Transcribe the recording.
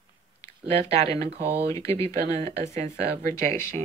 Left out in the cold. You could be feeling a sense of rejection.